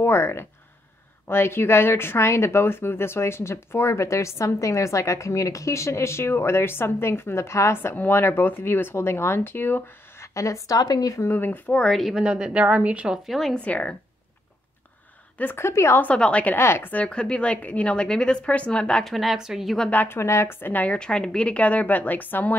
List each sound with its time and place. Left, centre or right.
0.0 s speech: left
10.3 s a woman's voice: left
11.2 s a woman's voice: left
11.7 s a woman's voice: centre
12.1 s speech: centre
13.3 s a woman's voice: centre
13.6 s a woman's voice: centre
15.3 s speech: left
16.0 s a woman's voice: centre
16.5 s a woman's voice: left; by 19.1 s centre
19.1 s a woman's voice: centre
19.9 s a woman's voice: left
20.2 s a woman's voice: left